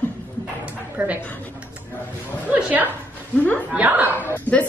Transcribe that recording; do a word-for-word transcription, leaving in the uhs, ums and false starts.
Perfect. Delish, yeah? Mm-hmm. Yeah. This